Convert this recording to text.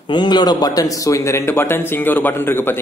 உங்களோட buttons, so இந்த ரெண்டு பட்டன்ஸ், இங்க ஒரு பட்டன் இருக்கு.